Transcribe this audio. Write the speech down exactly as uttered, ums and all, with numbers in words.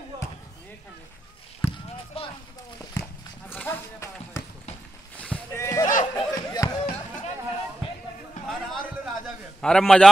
अरे मजा।